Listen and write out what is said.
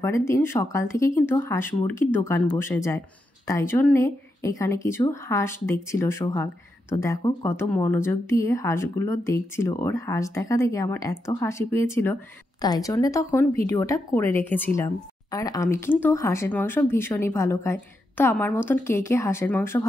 পরের দিন সকাল থেকে কিন্তু হাঁস মুরগির দোকান বসে যায়, তাই জন্যে এখানে কিছু হাঁস দেখছিল সোহাগ। তো দেখো কত মনোযোগ দিয়ে হাঁসগুলো দেখছিল। ওর হাঁস দেখা দেখে আমার এত হাসি পেয়েছিল, তাই জন্যে তখন ভিডিওটা করে রেখেছিলাম। আর আমি কিন্তু হাঁসের মাংস ভীষণই ভালো খাই, তো আমার মতন কে কে হাঁসের মাংস